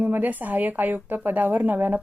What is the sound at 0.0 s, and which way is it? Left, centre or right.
Speech, right.